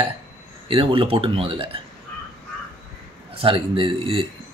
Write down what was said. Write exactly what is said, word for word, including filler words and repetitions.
இதை உள்ளே போட்டுடணும் அதில். சாரி, இந்த இது.